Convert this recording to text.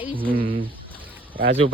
Raju.